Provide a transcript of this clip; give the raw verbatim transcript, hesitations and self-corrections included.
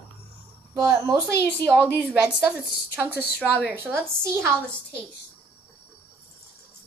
But mostly you see all these red stuff, it's chunks of strawberry. So let's see how this tastes.